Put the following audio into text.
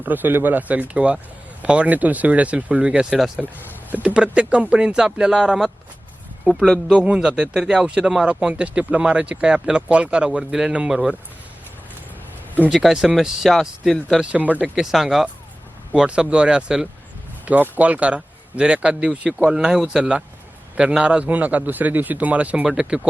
Soluble असेल किंवा फवारणीतून seaweed असेल, फुलविक ॲसिड असेल, तर ते प्रत्येक कंपनीचं आपल्याला आरामात उपलब्ध होऊन जाते. तर ते औषधं मारा, कोणत्या स्टेपला मारायचे काय, आपल्याला कॉल करा वर दिलेल्या नंबरवर. तुमची काय समस्या असतील तर 100% सांगा, व्हॉट्सअपद्वारे असेल किंवा कॉल करा. जर एखाद दिवशी कॉल नाही उचलला तर नाराज होऊ नका, दुसऱ्या दिवशी तुम्हाला 100% कॉल.